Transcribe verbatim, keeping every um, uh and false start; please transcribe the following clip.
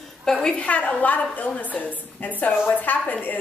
But we've had a lot of illnesses, and so what's happened is.